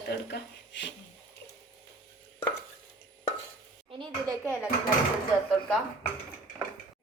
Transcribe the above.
കൊടുക്കാം. ഇനി ഇതിലേക്ക് ഏലക്ക ചതച്ചത് ചേർത്ത് കൊടുക്കാം.